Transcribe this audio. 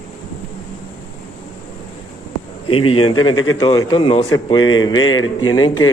Evidentemente que todo esto no se puede ver, tienen que